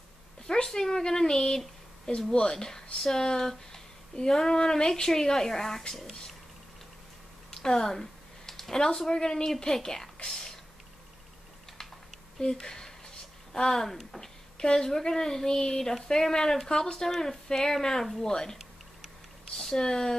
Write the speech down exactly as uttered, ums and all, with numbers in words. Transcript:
The first thing we're gonna need is wood. So you're gonna wanna make sure you got your axes. Um, and also we're gonna need a pickaxe. Because, um, because we're gonna need a fair amount of cobblestone and a fair amount of wood. So.